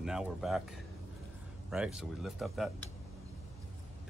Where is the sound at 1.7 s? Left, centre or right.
Centre.